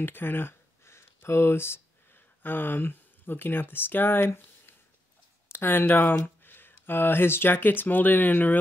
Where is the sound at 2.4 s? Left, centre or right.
Left.